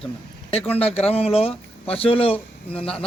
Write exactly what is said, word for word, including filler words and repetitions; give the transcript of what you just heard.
లేకుండా గ్రామంలో పశువులు.